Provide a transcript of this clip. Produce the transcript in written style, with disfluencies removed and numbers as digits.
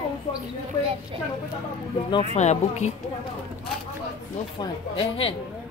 It's not fine, Abuki. No fine. Eh.